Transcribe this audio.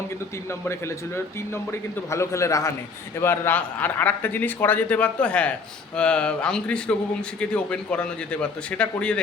কিন্তু 3 নম্বরে খেলেছিল, 3 নম্বরে কিন্তু ভালো খেলে রাহানে। এবার আর আরেকটা জিনিস করা যেতে পারতো, হ্যাঁ, অংকৃষ রঘুবংশীকে দিয়ে ওপেন করানো যেতে পারতো, সেটা করিয়ে।